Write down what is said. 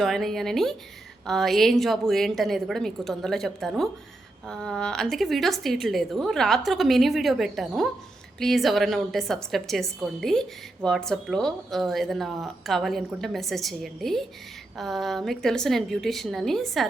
Join అయ్యానని, ఏం job ఏంటనేది కూడా మీకు తొందరలో చెప్తాను. అందుకే వీడియోస్ తీయట్లేదు. రాత్రి ఒక మినీ వీడియో పెట్టాను. ప్లీజ్ ఎవరైనా ఉంటే సబ్స్క్రైబ్ చేసుకోండి. వాట్సాప్లో ఏదైనా కావాలి అనుకుంటే మెసేజ్ చేయండి. మీకు తెలుసు నేను బ్యూటీషియన్ అని.